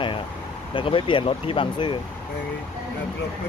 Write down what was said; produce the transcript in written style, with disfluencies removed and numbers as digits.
ครับแล้วก็ไปเปลี่ยนรถที่บางซื่อ ไป